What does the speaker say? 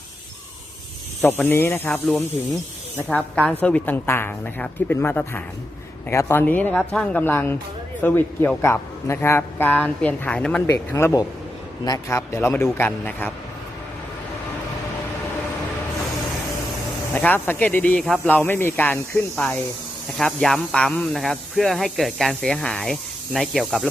จบวันนี้นะครับรวมถึงนะครับการ service ต่างๆนะครับที่เป็นมาตรฐานนะครับ ตอนนี้นะครับช่างกำลัง service เกี่ยวกับนะครับการเปลี่ยนถ่ายน้ำมันเบรกทั้งระบบนะครับ เดี๋ยวเรามาดูกันนะครับ สังเกตดีๆครับเราไม่มีการขึ้นไปนะครับย้ำปั๊มนะครับเพื่อให้เกิดการเสียหายในเกี่ยวกับระ